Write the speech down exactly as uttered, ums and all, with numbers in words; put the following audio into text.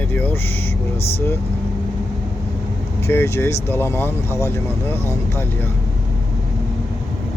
Diyor burası? Köyceğiz Dalaman Havalimanı, Antalya.